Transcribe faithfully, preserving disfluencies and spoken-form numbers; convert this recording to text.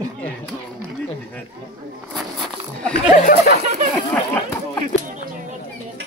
Yeah, so we need the head.